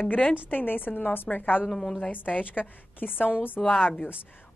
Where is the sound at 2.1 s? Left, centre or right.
Left.